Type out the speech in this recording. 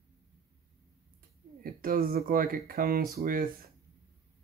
It does look like it comes with